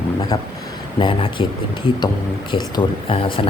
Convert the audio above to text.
นะครับ ในอาณาเขตพื้นที่ตรงเขตสน